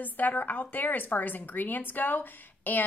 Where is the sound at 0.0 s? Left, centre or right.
Left.